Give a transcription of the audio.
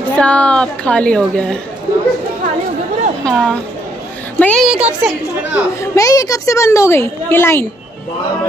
सब खाली हो गया है। हाँ भैया ये कब से बंद हो गई ये लाइन?